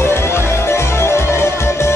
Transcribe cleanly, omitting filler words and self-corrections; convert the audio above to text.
(no speech)